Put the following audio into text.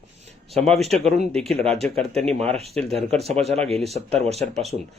समाविष्ट करून देखील राज्यकर्त्यांनी महाराष्ट्रातील धनगर समाजाला गेली 70 वर्षांपासून.